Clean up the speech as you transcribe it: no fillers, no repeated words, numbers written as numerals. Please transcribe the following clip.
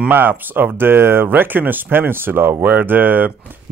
Maps of the Reykjanes Peninsula, where the